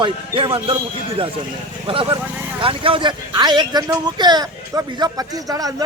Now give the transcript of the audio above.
હોય એમ અંદર મૂકી દીધા છે અમને, બરાબર? કારણ કે કેવું છે, આ એક જણને મૂકે તો બીજા 25 જણા અંદર.